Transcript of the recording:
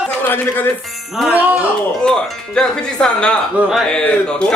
さあ、俺アニメ化です。うわすごい。じゃあ富士山が、企